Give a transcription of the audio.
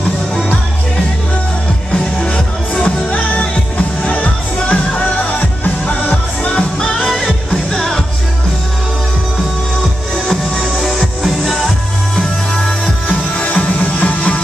I can't look, I'm so blind. I lost my heart, I lost my mind without you.